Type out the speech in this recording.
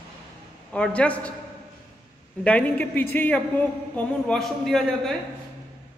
और just dining के पीछे ही आपको कॉमन वॉशरूम दिया जाता है।